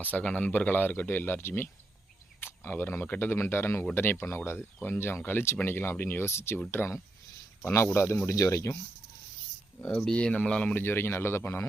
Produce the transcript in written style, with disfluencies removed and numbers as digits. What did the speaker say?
சக நண்பர்களாக இருக்கட்டும், எல்லார்ட்டையுமே அவர் நம்ம கெட்டது பண்ணிட்டாருன்னு உடனே பண்ணக்கூடாது. கொஞ்சம் கழித்து பண்ணிக்கலாம் அப்படின்னு யோசித்து விட்டுறணும். பண்ணக்கூடாது முடிஞ்ச வரைக்கும். அப்படியே நம்மளால் முடிஞ்ச வரைக்கும் நல்லதை பண்ணணும்.